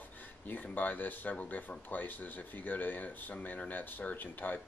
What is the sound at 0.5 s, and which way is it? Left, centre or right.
Speech, left.